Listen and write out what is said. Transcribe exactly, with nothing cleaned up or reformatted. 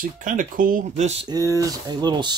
Kind of cool. This is a little